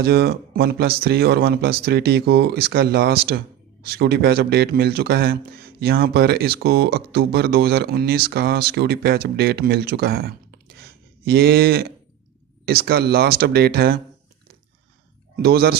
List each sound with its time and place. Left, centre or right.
0.0 s speech: right
15.4 s speech: right